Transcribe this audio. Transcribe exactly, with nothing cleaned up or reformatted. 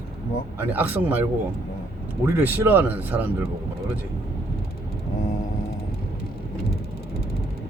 뭐? 아니, 악성 말고 뭐. 우리를 싫어하는 사람들 보고 뭐라 그러지? 어.